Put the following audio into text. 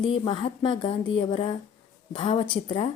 ಇಲ್ಲಿ ಮಹಾತ್ಮ ಗಾಂಧಿಯವರ ಭಾವಚಿತ್ರ.